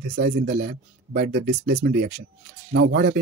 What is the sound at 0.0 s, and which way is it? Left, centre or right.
Speech, right.